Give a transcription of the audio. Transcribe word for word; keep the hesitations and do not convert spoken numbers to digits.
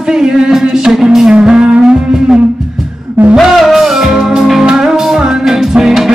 Feeling is shaking me around. Whoa, I don't wanna take.